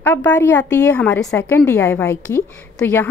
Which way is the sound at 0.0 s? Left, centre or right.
Centre.